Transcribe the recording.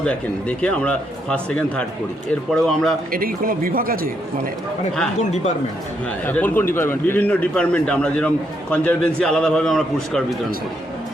দেখেন, দেখে আমরা first, second, third করি। এরপরেও আমরা এটা কি কোনো বিভাগ আছে? মানে মানে কোন কোন ডিপার্টমেন্ট? হ্যাঁ, কোন কোন department? বিভিন্ন ডিপার্টমেন্ট। আমরা যেরকম কনজারভেন্সি আলাদাভাবে আমরা পুরস্কার বিতরণ করি।